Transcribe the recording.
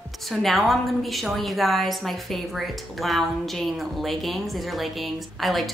So now I'm gonna be showing you guys my favorite lounging leggings. These are leggings I like to